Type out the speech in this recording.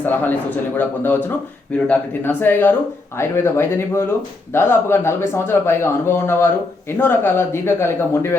సలహాలని సూచనలు కూడా పొందవచ్చును. మీరు డాక్టర్ టి నర్సయ్య గారు ఆయుర్వేద వైద్య నిపుణులు, దాదాపుగా 40 సంవత్సరాల పైగా అనుభవం ఉన్నవారు, ఎన్నో రకాల దీర్ఘకాలిక మొండి.